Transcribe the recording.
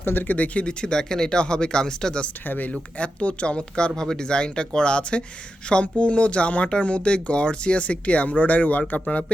আপনাদেরকে দেখিয়ে দিচ্ছি। দেখেন এটা হবে কামিজটা, just have a look, এত চমৎকারভাবে ডিজাইনটা করা আছে। সম্পূর্ণ জামাটার মধ্যে গর্জিয়াস একটি এমব্রয়ডারি ওয়ার্ক আপনারা।